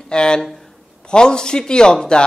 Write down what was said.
and falsity of the